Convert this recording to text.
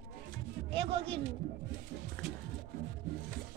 एगो गिरलू।